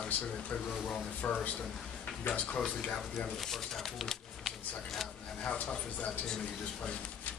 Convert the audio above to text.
Obviously, they played really well in the first, and you guys closed the gap at the end of the first half. What was the difference in the second half, and how tough is that team that you just played?